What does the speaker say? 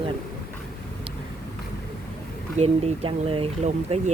อน เย็นดีจังเลย ลมก็เย็น